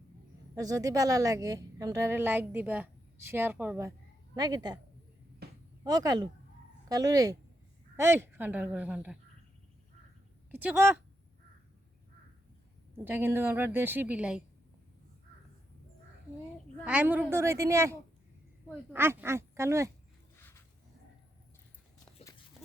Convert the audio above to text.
আর যদি ভালা লাগে, আমরারে লাইক দিবা, শেয়ার করবা, না কিতা? ও কালু, কালু রে, এই ফান্ডার ঘরর ফান্ডা। কিছু ক। এটা কিন্তু আমরার দেশি বিলাই। আয় মুরুগ দৌড়াইতে নি, আয়। আয়, আয়, কালু আয়।